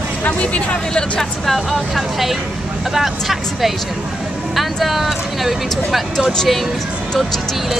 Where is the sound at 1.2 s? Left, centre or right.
Centre.